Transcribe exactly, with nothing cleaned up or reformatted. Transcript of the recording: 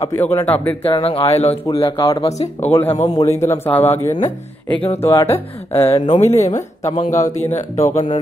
අපි ඔයගොල්ලන්ට අප්ඩේට් කරන්නම් ආයෙ ලොන්ච් පූල් එකක් ආවට පස්සේ ඔයගොල්ලෝ හැමෝම මුලින් ඉඳලම සහභාගී වෙන්න. ඒකනොත් ඔයාට නොමිලේම තමන් ගාව තියෙන ටෝකන්.